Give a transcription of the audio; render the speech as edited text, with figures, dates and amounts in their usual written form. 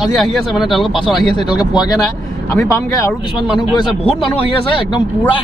আজি আহি আছে, মানে তেওঁলোকৰ পাছত আহি আছে, এতিয়ালৈকে পোৱাগৈ নাই। আমি পামগৈ। আৰু কিছুমান মানুহ গৈ আছে, বহুত মানুহ আহি আছে একদম পূৰা।